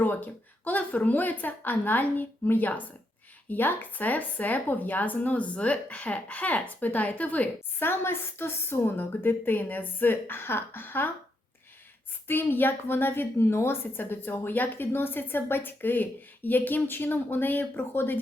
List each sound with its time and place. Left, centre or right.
0.0 s speech: left
7.8 s a woman's voice: left
12.3 s a woman's voice: left